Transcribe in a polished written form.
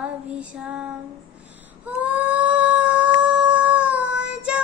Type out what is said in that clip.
भी शाम। हो।